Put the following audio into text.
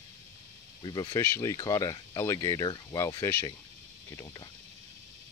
We've officially caught an alligator while fishing. Okay, don't talk.